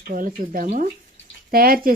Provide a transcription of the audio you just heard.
చూద్దాము. తయారు.